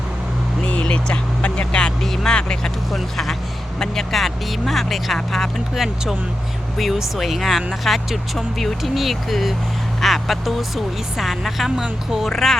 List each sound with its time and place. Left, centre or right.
0.6 s vehicle: left
2.0 s music: centre
2.9 s vehicle: centre
3.8 s speech: centre
5.7 s speech: centre
12.3 s speech: centre